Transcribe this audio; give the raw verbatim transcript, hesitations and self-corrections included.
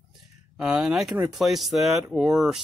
Uh, and I can replace that or